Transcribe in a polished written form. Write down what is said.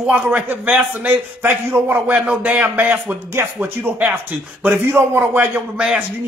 Walking around here vaccinated, think you don't want to wear no damn mask. Well, guess what? You don't have to. But if you don't want to wear your mask, you need